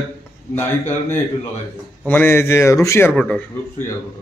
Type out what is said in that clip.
নাই কাৰণে এইটো লগাইছো। মানে এই যে ৰূপচী এয়াৰপৰ্টৰ? ৰূপচী এয়াৰপৰ্টৰ।